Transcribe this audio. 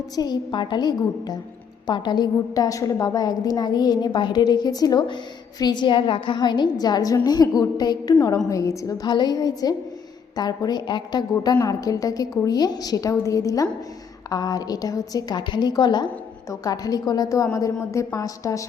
হচ্ছে এই পাটালি গুড়টা। পাটালি গুড়টা আসলে বাবা একদিন আগেই এনে বাইরে রেখেছিল, ফ্রিজে আর রাখা হয়নি, যার জন্যে গুড়টা একটু নরম হয়ে গেছিলো। ভালোই হয়েছে। তারপরে একটা গোটা নারকেলটাকে কুড়িয়ে সেটাও দিয়ে দিলাম। আর এটা হচ্ছে কাঁঠালি কলা। তো কাঁঠালি কলা তো আমাদের মধ্যে 5টা।